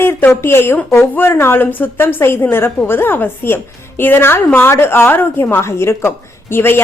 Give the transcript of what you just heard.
தொட்டியையும் ஒவ்வொரு நாளும் சுத்தம் செய்து நிரப்புவது அவசியம். இதனால் மாடு ஆரோக்கியமாக இருக்கும். இவை.